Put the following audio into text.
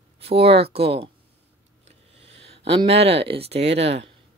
Foracle. A meta is data.